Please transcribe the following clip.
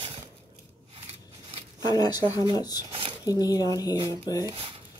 I'm not sure how much you need on here, but